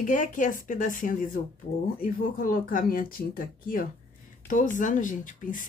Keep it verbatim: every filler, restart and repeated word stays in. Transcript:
Peguei aqui esse pedacinho de isopor e vou colocar minha tinta aqui, ó. Tô usando, gente, o pincel.